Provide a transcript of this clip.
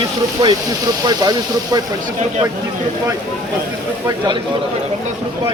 20 रुपये, 21 रुपये, 22 रुपये, 25 रुपये, 30 रुपये, 35 रुपये, 40 रुपये, 50 रुपये.